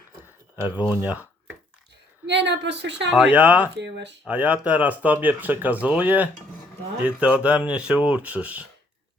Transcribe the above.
Ewunia. Nie no, bo słyszałam, jak mówiłeś. A ja teraz tobie przekazuję i ty ode mnie się uczysz.